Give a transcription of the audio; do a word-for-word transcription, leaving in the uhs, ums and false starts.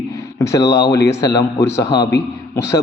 നബി സല്ലല്ലാഹു അലൈഹി വസല്ലം ഒരു സഹാബി മുസബ്.